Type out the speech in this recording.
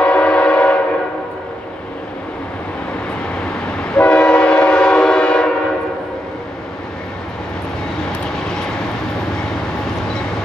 (no speech)